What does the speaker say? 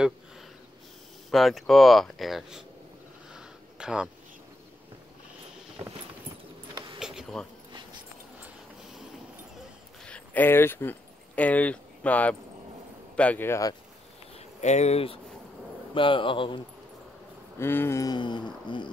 My tour is. Come. Come on. It is my backyard. It is my own.